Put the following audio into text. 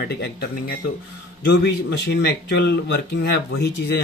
Egg turning है। तो जो भी मशीन में एक्चुअल वर्किंग है वही चीज़ें।